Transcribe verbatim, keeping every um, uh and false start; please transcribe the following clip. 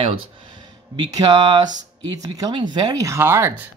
Because it's becoming very hard.